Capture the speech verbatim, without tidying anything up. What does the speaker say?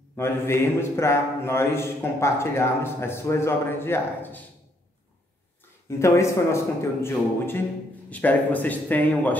Nós vermos, para nós compartilharmos as suas obras de arte. Então esse foi o nosso conteúdo de hoje. Espero que vocês tenham gostado.